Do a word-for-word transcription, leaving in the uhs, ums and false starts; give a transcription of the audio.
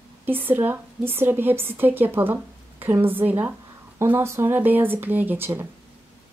Bir sıra, bir sıra bir hepsi tek yapalım kırmızıyla. Ondan sonra beyaz ipliğe geçelim.